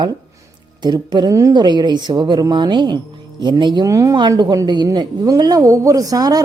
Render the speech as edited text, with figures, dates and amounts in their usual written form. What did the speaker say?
திருப்பெருந்துறையுறை சிவபெருமானே என்னையும் ஆண்டு கொண்டு இன்ன இவங்கெல்லாம் ஒவ்வொரு சாரார்.